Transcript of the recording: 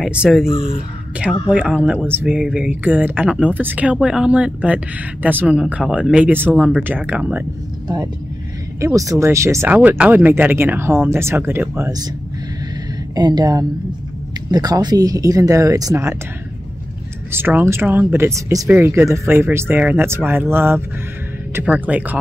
Right, so the cowboy omelet was very, very good. I don't know if it's a cowboy omelet, but that's what I'm going to call it. Maybe it's a lumberjack omelet, but it was delicious. I would make that again at home. That's how good it was. And the coffee, even though it's not strong, strong, but it's very good. The flavor's there, and that's why I love to percolate coffee.